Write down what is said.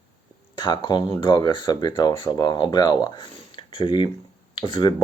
Taką drogę sobie ta osoba obrała. Czyli z wyboru.